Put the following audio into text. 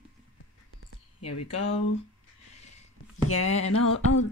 Here we go. Yeah, and I'll